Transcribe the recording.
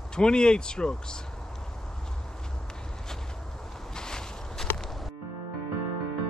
28 strokes.